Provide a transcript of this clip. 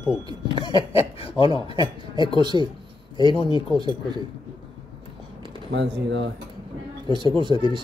Pochi. O no? È così, e in ogni cosa è così. Ma sì, dai. Queste cose devi.